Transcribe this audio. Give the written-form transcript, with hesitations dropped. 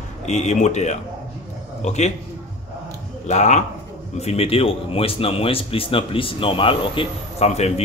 E motè a. Ok. La a, m fin mete mwens nan mwens, plis nan plis, nòmal, ok. Sa m fè, m.